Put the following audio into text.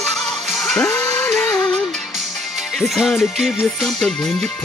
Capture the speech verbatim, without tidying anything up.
It's hard to give you something when you.